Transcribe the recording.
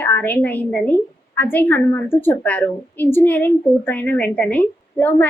6 ఏళ్లయిందని అజయ్ హనుమంతు చెప్పారు. ఇంజనీరింగ్ పూర్తయిన వెంటనే లవ్.